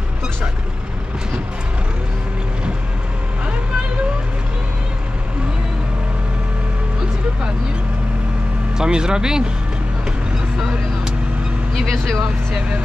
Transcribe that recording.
To krzak. Ale malutki! Nie. On ci wypadnie. Co mi zrobi? No sorry, no. Nie wierzyłam w ciebie.